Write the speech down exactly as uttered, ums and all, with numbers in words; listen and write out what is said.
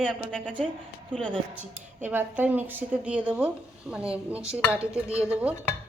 আপনাদের কাছে তুলে ধরছি। এবার তাই মিক্সিতে দিয়ে দেবো, মানে মিক্সির বাটিতে দিয়ে দেবো।